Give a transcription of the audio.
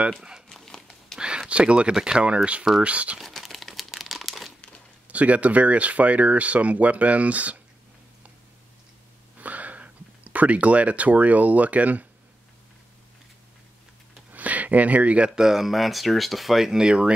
Let's take a look at the counters first. So you got the various fighters, some weapons. Pretty gladiatorial looking. And here you got the monsters to fight in the arena.